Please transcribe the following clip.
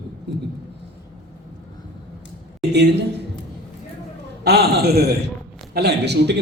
ഇതിന്റെ അതെ. അല്ല, എന്റെ ഷൂട്ടിംഗ്.